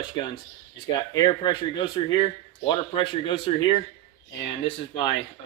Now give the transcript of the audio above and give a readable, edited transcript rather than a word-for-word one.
Guns. It's got air pressure goes through here, water pressure goes through here, and this is my